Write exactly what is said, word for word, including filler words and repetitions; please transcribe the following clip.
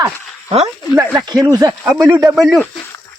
હા. લ- લખેલું છે ડબલ્યુ ડબલ્યુ.